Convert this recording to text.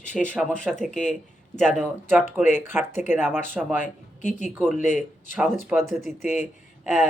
সেই সমস্যা থেকে যেন চট করে খাট থেকে নামার সময় কী কী করলে সহজ পদ্ধতিতে।